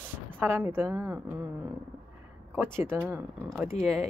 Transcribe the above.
사람이든 꽃이든 어디에.